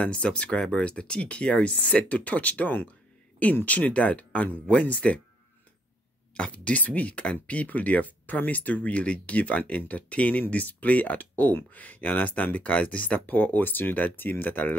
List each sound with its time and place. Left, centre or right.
0.0 s speech: left
6.3 s speech: left